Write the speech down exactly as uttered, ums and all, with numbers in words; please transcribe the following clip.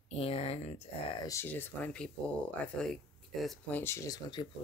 And uh, she just wanted people, I feel like at this point, she just wants people